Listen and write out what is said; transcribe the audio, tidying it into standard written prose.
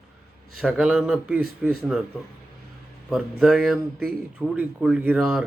சகலன்னா piece பீஸ்னு அர்த்தம். வர்தயந்தி சூடிக்கொள்கிறார்கள்.